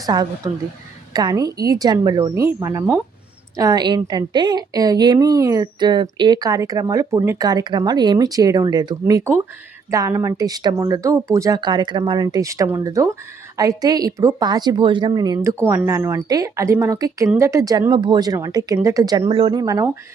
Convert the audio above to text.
సాగుతుంది. కానీ ఈ జన్మలోని మనము ఏంటంటే ఏమీ ఏ కార్యక్రమాలు, పుణ్య కార్యక్రమాలు ఏమీ చేయడం లేదు. మీకు దానం అంటే ఇష్టం ఉండదు, పూజా కార్యక్రమాలు అంటే ఇష్టం ఉండదు. అయితే ఇప్పుడు పాచి భోజనం నేను ఎందుకు అన్నాను అంటే అది మనకి కిందట జన్మ భోజనం, అంటే కిందట జన్మలోని మనం.